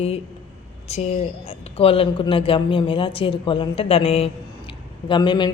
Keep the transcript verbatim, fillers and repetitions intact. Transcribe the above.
చేరుకోవాలనుకున్న గమ్యం ఎలా చేరుకోవాలంటే దాని గమ్యం.